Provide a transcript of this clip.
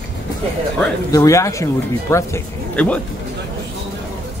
Right. The reaction would be breathtaking. It would.